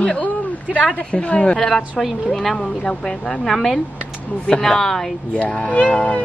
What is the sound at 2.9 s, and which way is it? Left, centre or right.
Speech, centre.